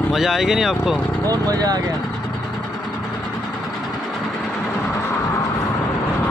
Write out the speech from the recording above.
मजा आएगी नहीं आपको? बहुत मजा आ गया।